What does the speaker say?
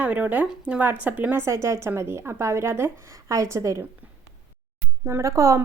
അവരോട് വാട്സപ്പിൽ മെസ്സേജ് അയച്ചാൽ മതി. അപ്പോൾ അവരത് അയച്ചു തരും. നമ്മുടെ കോംബോ.